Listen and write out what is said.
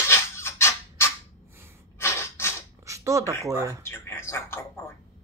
Что такое?